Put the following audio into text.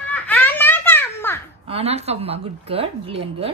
ஆனாக்கா அம்மா. ஆனா கம்மா. Good girl, brilliant girl.